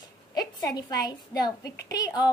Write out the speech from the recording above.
It signifies the victory of